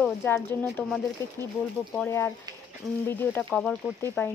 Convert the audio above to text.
যার জন্য তোমাদেরকে কি বলবো, পরে আর ভিডিওটা কভার করতেই পারিনি।